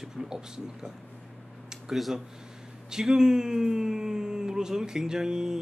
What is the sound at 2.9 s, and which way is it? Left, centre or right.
A man's voice, centre.